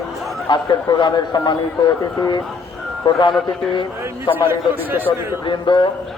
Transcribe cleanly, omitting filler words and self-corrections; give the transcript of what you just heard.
আজকের প্রোগ্রামের সম্মানিত অতিথি, প্রধান অতিথি, সম্মানিত বিশেষ অতিথিবৃন্দ।